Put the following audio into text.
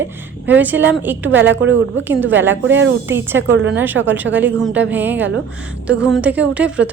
ভেবেছিলাম একটু বেলা করে উঠবো, কিন্তু বেলা করে আর উঠতে ইচ্ছা করলো না। সকাল সকালই ঘুমটা ভেঙে গেল। তো ঘুম থেকে উঠে প্রথমে